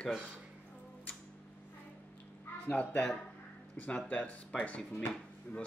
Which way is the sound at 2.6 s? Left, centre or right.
Left.